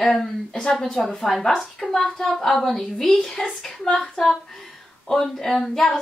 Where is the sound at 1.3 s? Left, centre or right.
Centre.